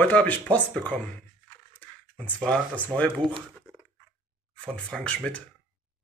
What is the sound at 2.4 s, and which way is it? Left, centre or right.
Speech, left.